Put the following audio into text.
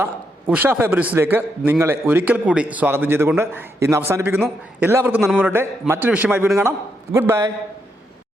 ഉഷ ഫാബ്രിക്സിലേക്ക് നിങ്ങളെ ഒരിക്കൽ കൂടി സ്വാഗതം ചെയ്തുകൊണ്ട് ഇന്ന് അവസാനിപ്പിക്കുന്നു. എല്ലാവർക്കും നന്മ വരട്ടെ. മറ്റൊരു വിഷയമായി വീണ്ടും കാണാം. Good bye.